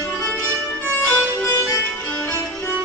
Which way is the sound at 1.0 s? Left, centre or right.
Left.